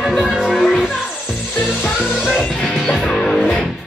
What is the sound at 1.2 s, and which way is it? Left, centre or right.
Music, centre.